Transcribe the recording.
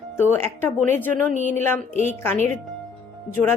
তো একটা বোনের জন্য নিয়ে নিলাম এই কানের জোড়া।